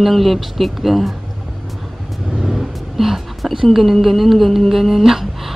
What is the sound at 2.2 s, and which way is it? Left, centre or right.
Vehicle, right.